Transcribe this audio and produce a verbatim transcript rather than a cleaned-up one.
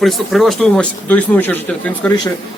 прилаштуємось до існуючого життя, тим скоріше.